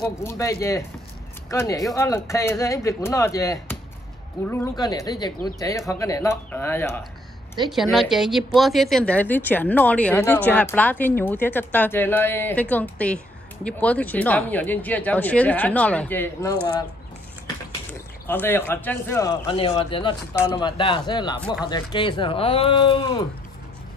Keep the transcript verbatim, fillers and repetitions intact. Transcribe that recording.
我cũng bây giờ cái này có lần khai ra ít việc của nó chứ, cú lu lu cái này thế chứ cú chạy không cái này nó à ya. Thế chuyện nó chạy gì bỏ thế tiền để đi chuyện nó đi, đi chuyện hai lá thế nhú thế cái tờ, thế công ty, gì bỏ thế chuyện nó, ở xe thì chuyện nó rồi. Nó ở đây họ chân xưa, họ nhiều mà nó chỉ tao nó mà đa sẽ làm một họ để cây sao, oh.